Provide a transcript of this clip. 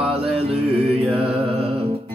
Hallelujah.